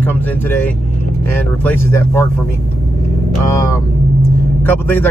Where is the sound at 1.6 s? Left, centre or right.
Centre.